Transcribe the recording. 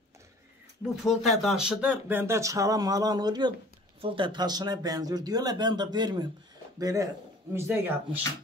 Bu folte taşıdır. Bende çalan malan oluyor. Folte taşına benziyor diyorlar. Ben de vermiyorum. Böyle müze yapmışım.